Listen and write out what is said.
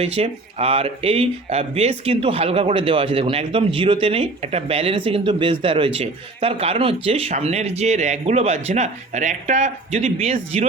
রয়েছে। আর এই বেস কিন্তু হালকা করে দেওয়া আছে, দেখুন একদম জিরোতে নেই, একটা ব্যালেন্সে কিন্তু বেস দেওয়া রয়েছে। তার কারণ হচ্ছে সামনের যে র্যাকগুলো বাজছে না, র্যাকটা যদি বেস জিরো।